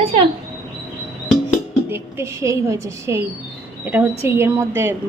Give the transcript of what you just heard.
আচ্ছা, দেখতে সেই হয়েছে, সেই। এটা হচ্ছে ইয়ের মধ্যে।